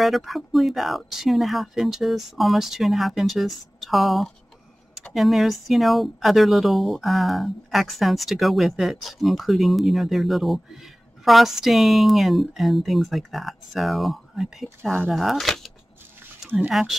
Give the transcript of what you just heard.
Are probably about 2.5 inches, almost 2.5 inches tall. And there's, you know, other little accents to go with it, including, you know, their little frosting and things like that. So I picked that up. And actually,